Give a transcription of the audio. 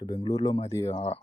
బెంగళూరులో మాది.